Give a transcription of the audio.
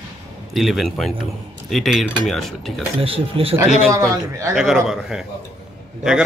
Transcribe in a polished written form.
11.2, এটা এরকমই আসবে, ঠিক আছে। ফ্ল্যাশে। 11.2, 11 12, হ্যাঁ। 11।